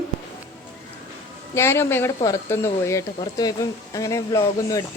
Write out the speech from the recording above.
ഞാനും അമ്മയും കൂടെ പുറത്തൊന്ന് പോയി കേട്ടോ. പുറത്ത് പോയപ്പം അങ്ങനെ വ്ളോഗൊന്നും എടുത്തില്ല.